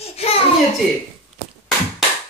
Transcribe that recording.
아니었지?